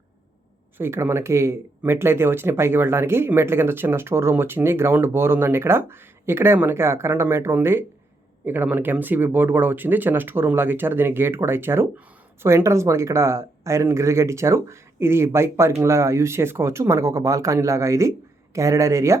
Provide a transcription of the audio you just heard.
So ఇక్కడ మనకి మెట్లు అయితే వచ్చినాయి పైకి వెళ్ళడానికి. మెట్ల కింద చిన్న స్టోర్ రూమ్ వచ్చింది. గ్రౌండ్ బోర్ ఉందండి ఇక్కడ. ఇక్కడే మనకి కరెంట్ మీటర్ ఉంది. ఇక్కడ మనకి ఎంసీబీ బోర్డు కూడా వచ్చింది. చిన్న స్టోర్ రూమ్ లాగా ఇచ్చారు. దీనికి గేట్ కూడా ఇచ్చారు. సో ఎంట్రన్స్ మనకి ఇక్కడ iron grill gate ఇచ్చారు. ఇది బైక్ పార్కింగ్ లాగా యూజ్ చేసుకోవచ్చు. మనకు ఒక బాల్కనీ లాగా ఇది క్యారిడార్ ఏరియా.